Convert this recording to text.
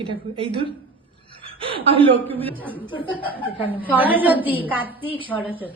ঠাকুর এই দূর আমি লক্ষ্মী পুজো এখানে। সরস্বতী, কার্তিক সরস্বতী।